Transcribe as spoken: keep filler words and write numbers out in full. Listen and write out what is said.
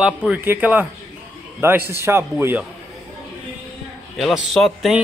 Por que que ela dá esse chabu aí, ó. Ela só tem